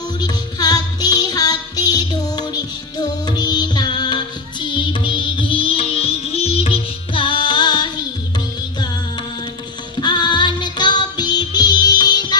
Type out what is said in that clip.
হাতে হাতে ধরি ধরি নাচিবি ঘিরি ঘিরি গাহিবি গান। আন তবে।